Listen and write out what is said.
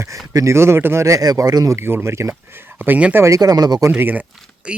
പിന്നെ ഇതൊന്നും വെട്ടുന്നവരെ അവരൊന്നും നോക്കിക്കോളും, മരിക്കണ്ട. അപ്പോൾ ഇങ്ങനത്തെ വഴിക്കൂടെ നമ്മൾ പൊയ്ക്കൊണ്ടിരിക്കുന്നത്.